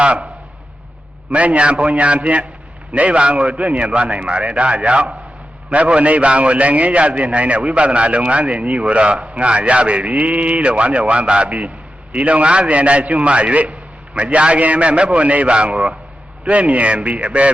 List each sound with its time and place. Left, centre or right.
1.3 s a man's voice: right